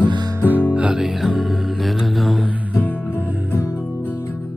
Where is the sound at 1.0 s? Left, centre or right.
Centre.